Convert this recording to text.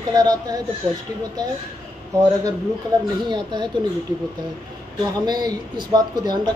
Colour आता है तो पॉजिटिव होता है और अगर ब्लू कलर नहीं आता है तो नेगेटिव होता है। तो हमें इस बात को ध्यान रखना।